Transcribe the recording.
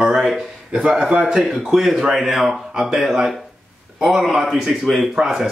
All right, if I take a quiz right now, I bet like all of my 360 wave process.